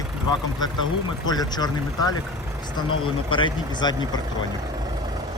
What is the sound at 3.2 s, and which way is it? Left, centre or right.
Speech, centre.